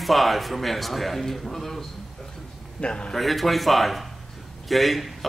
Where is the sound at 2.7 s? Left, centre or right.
Left.